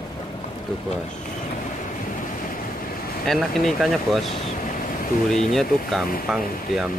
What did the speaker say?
Tuh bos. Enak ini ikannya bos. Durinya tuh gampang diambil.